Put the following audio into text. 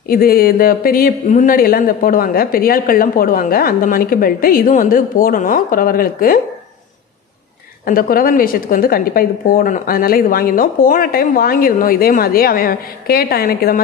இது இந்த பெரிய முன்னாடி எல்லாம் இந்த போடுவாங்க, பெரிய ஆட்கள்லாம் போடுவாங்க அந்த மணிக்கு பெல்ட்டு. இதுவும் வந்து போடணும் குறவர்களுக்கு. அந்த குறவன் வேஷத்துக்கு வந்து கண்டிப்பாக இது போடணும். அதனால் இது வாங்கியிருந்தோம். போன டைம் வாங்கியிருந்தோம் இதே மாதிரி. அவன் கேட்டான் எனக்கு இதை.